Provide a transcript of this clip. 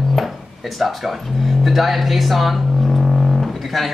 It stops going. The diapason, you can kind of hear.